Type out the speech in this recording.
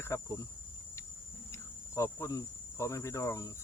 ครับผม ขอบคุณพ่อแม่พี่น้อง